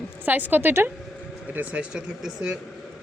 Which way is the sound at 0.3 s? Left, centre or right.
Right.